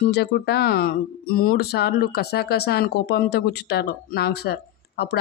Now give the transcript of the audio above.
3 సార్లు కసాకసా అని కోపంతో గుచ్చుతారు నాగ్ సార్. అప్పుడు.